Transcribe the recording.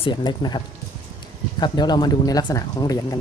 เศียรเล็กนะครับ ครับเดี๋ยวเรามาดูในลักษณะของเหรียญกัน